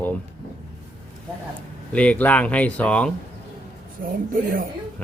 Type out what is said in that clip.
ผม เลขล่างให้2 สองตัวเดียว